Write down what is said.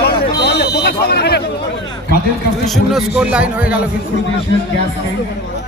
কাজের কাজ 2-0 score line হয়ে গেল কিন্তু। করে দিয়েছিলেন গ্যাসকে।